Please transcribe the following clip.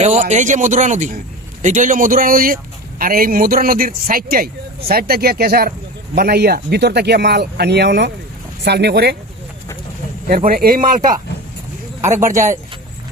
এই যে মধুরা নদী, এইটা হইলো মধুরা নদী। আর এই মধুরা নদীর সাইডটা কিয়া কেশার বানাইয়া ভিতরটা কিয়া মাল আনিয়া অন চালনি করে, এরপরে এই মালটা আরেকবার যায়।